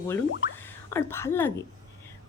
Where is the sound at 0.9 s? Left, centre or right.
Centre.